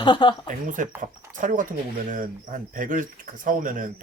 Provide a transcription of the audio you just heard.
앵무새 밥 사료 같은 거 보면은 한 100을 사오면은.